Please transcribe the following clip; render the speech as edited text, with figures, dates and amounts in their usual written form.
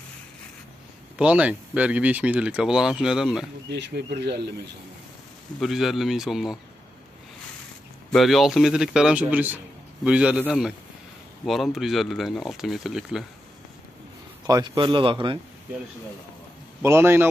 Bular neng? Bergi 5 metrliklar. Bular ham shunaydanmi? Bu 5 150 ming so'm. 150 ming so'mdan. Bergi 6 metrliklar ham shu 150 danmi? Bular ham 150 dan 6 metrliklar. Qaytib beriladi oxiri. Kelishiladi. Bular neng?